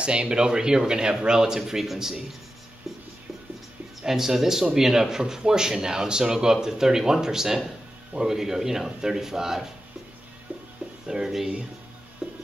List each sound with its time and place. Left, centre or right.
0.0 s speech: right
4.0 s speech: centre
10.5 s music: right
11.1 s speech: centre
12.2 s music: centre